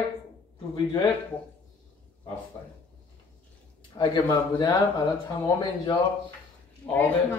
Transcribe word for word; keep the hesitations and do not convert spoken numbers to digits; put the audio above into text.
تو ویدیو آفرین. اگه من بودم الان تمام اینجا آب.